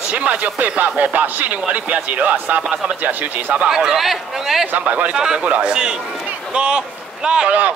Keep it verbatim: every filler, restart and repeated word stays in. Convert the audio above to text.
起码就八百五百，四两外你拼钱落啊，三百三百只收钱，三百块落。三百块你左边过来啊。四、五、六。